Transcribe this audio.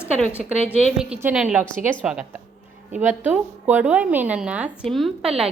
ನಮಸ್ಕಾರ ವೀಕ್ಷಕರೇ, JB kitchen and ವ್ಲಾಗ್ಸಿಗೆ ಸ್ವಾಗತ. ಇವತ್ತು ಕೊಡುವೆ ಮೀನನ್ನು ಸಿಂಪಲ್ಲಾಗಿ.